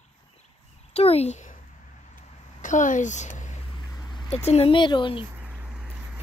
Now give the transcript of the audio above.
Three, because it's in the middle and you.